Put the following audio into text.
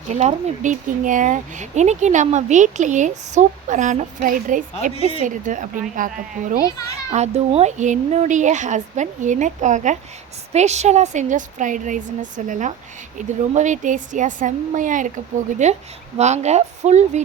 எல்லாரும் எப்படி இருக்கீங்க? இன்றைக்கி நம்ம வீட்லேயே சூப்பரான ஃப்ரைட் ரைஸ் எப்படி செய்கிறது அப்படின்னு பார்க்க போகிறோம். அதுவும் என்னுடைய ஹஸ்பண்ட் எனக்காக ஸ்பெஷலாக செஞ்ச ஃப்ரைட் ரைஸ்னு சொல்லலாம். இது ரொம்பவே டேஸ்டியாக செம்மையாக இருக்க போகுது. வாங்க ஃபுல்.